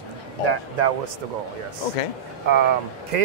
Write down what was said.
That was the goal, yes. Okay.